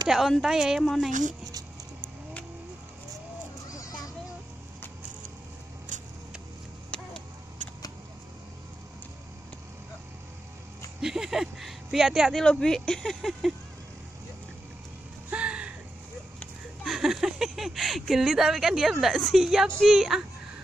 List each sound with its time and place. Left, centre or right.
0.1 s speech: centre
3.7 s children playing: left
6.9 s a sound: centre
11.0 s a sound: centre
12.4 s speech: centre
15.2 s music: centre
16.8 s speech: centre